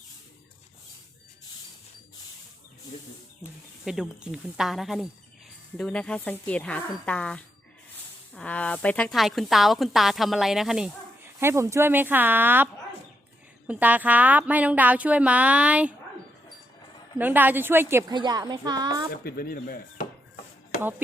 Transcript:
ไปดมกลิ่นคุณตานะคะนี่ ดูนะคะ สังเกตหาคุณตา ไปทักทายคุณตาว่าคุณตาทำอะไรนะคะนี่ ให้ผมช่วยไหมครับ คุณตาครับ ให้น้องดาวช่วยไหม น้องดาวจะช่วยเก็บขยะไหมครับ จะปิดไว้นี่นะแม่ อ๋อ